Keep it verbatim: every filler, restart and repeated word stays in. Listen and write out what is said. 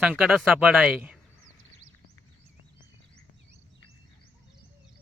संकटात सापडला आहे.